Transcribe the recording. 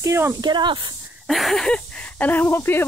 Get on, get off! And I won't be able